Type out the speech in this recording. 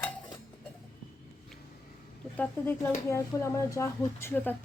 তো তাতে দেখলাম হেয়ার ফল আমার যা হচ্ছিলো তার।